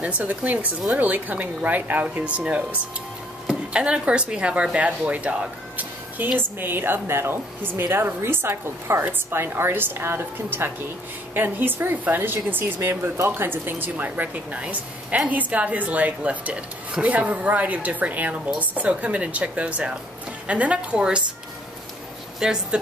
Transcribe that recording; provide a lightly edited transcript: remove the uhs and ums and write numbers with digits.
And so the Kleenex is literally coming right out his nose. And then, of course, we have our bad boy dog. He is made of metal. He's made out of recycled parts by an artist out of Kentucky. And he's very fun. As you can see, he's made with all kinds of things you might recognize. And he's got his leg lifted. We have a variety of different animals, so come in and check those out. And then, of course, there's the